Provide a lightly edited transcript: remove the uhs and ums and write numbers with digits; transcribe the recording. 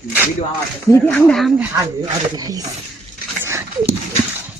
দীদি, আমরা।